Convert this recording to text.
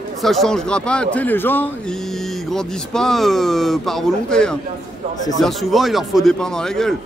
Ça changera pas, tu sais, les gens, ils grandissent pas par volonté, hein. Bien souvent, il leur faut des pains dans la gueule.